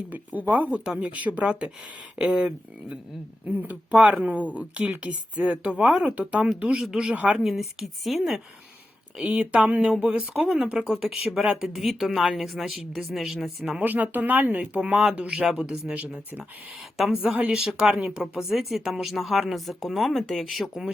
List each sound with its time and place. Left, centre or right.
0.1 s a woman's voice: right; by 2.5 s centre
3.4 s a woman's voice: right
5.8 s speech: centre
6.1 s a woman's voice: right
7.3 s speech: centre
9.2 s a woman's voice: right; by 13.3 s centre
13.8 s a woman's voice: right
15.4 s speech: centre
16.0 s a woman's voice: right
17.5 s speech: centre
18.3 s speech: centre